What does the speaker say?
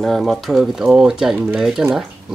មកធ្វើវីដេអូចែករំលែកណា។